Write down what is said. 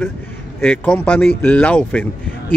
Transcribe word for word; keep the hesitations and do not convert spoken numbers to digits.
Eh, Company Laufen.